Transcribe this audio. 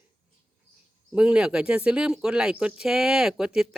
เบิ่งแล้วก็อย่าลืมกดไลค์กดแชร์กดติดตาม